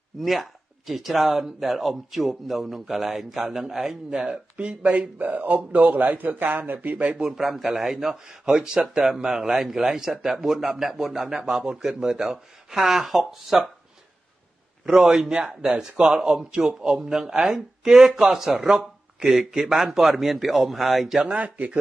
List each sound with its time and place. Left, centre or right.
0.2 s speech: centre; by 5.1 s right
5.2 s speech: right
7.2 s a man's voice: centre
14.9 s a man's voice: centre
21.4 s speech: right